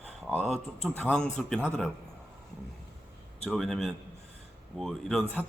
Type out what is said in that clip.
좀 당황스럽긴 하더라고요. 제가 왜냐면 뭐 이런